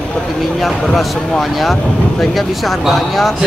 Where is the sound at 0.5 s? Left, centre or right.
Centre.